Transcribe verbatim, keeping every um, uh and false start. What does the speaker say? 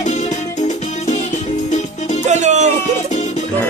Hello.